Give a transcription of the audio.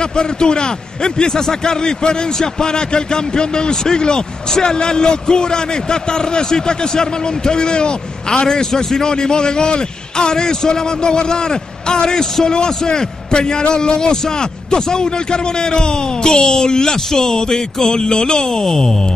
Apertura, empieza a sacar diferencias para que el campeón del siglo sea la locura en esta tardecita que se arma en Montevideo. Arezo es sinónimo de gol, Arezo la mandó a guardar, Arezo lo hace, Peñarol lo goza, 2-1 el Carbonero. Golazo de Cololó.